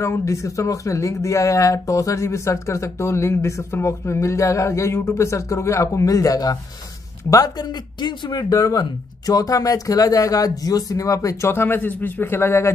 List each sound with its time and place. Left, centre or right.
0.0 s speech: left
11.5 s a man's voice: left